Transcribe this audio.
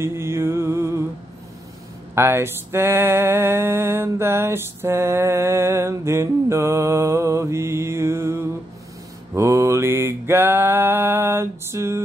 You. I stand in awe of you. Holy God, to